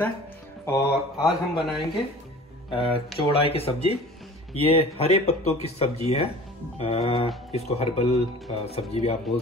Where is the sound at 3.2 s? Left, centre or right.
Left.